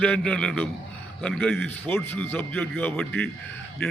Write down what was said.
అనడం కనుక ఇది స్పోర్ట్స్ సబ్జెక్ట్ కాబట్టి నేను.